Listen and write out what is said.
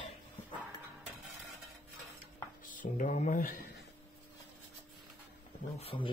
Sundáme. Doufám, že